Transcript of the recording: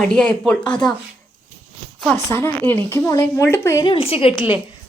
അടിയായപ്പോൾ അതാ ഫർസാന എണീക്ക് മോളെ, മോളുടെ പേര് വിളിച്ച് കേട്ടില്ലേ?